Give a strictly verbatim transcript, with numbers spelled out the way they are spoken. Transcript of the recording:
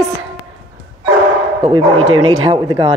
But we really do need help with the garden.